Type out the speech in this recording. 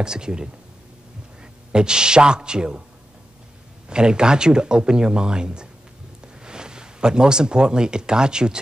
Executed. It shocked you, and it got you to open your mind. But most importantly, it got you to